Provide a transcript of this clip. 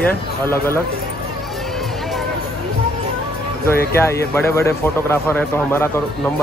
है अलग अलग। जो ये क्या है, ये बड़े बड़े फोटोग्राफर है तो हमारा तो नंबर।